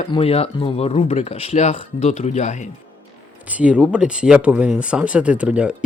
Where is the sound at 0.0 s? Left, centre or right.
Left.